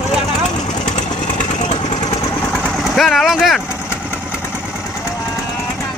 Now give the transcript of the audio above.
Gan, along gan.